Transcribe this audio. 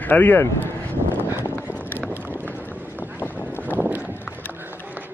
And again.